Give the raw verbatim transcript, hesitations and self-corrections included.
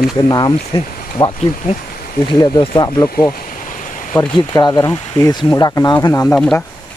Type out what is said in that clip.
उनके नाम से वाकिफ़ हूँ, इसलिए दोस्तों आप लोग को परिचित करा दे रहा हूँ कि इस मुड़ा का नाम है नांदा मुड़ा।